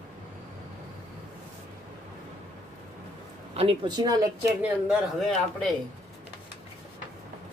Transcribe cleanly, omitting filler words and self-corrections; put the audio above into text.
આની પછીના લેક્ચરની અંદર હવે આપણે